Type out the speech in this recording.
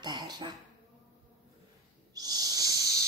Terra.